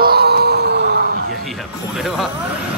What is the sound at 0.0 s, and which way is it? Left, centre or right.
Music, right.